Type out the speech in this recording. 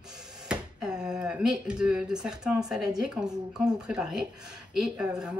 Mais de certains saladiers quand vous préparez. Et vraiment.